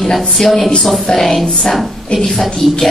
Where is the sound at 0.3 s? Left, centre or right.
Centre.